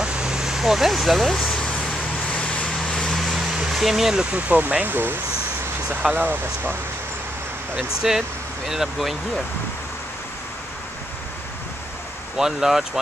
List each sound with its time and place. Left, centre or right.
0.0 s vehicle: centre
2.3 s vehicle: left
3.1 s vehicle: centre
3.5 s a sound: centre
4.2 s speech: right
4.9 s speech: right
7.7 s speech: centre
12.4 s speech: centre